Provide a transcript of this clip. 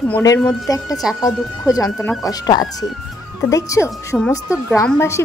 মনের মধ্যে একটা চাপা দুঃখ যন্ত্রণা কষ্ট আছে। তো দেখছো সমস্ত গ্রামবাসী।